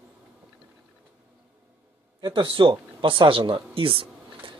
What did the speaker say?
Это все посажено из